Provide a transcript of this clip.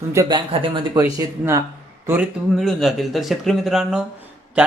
तुमच्या बँक खात्यामध्ये पैसे ना त्वरित मिळून जातील. तर शेतकरी मित्रांनो,